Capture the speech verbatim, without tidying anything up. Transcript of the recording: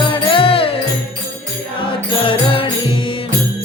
चरणी.